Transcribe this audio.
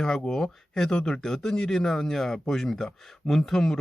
하고 해돋을 때 어떤 일이 일어나냐 보여줍니다. 문틈으로.